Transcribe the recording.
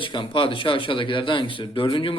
Çıkan padişah aşağıdakilerden hangisidir? 4.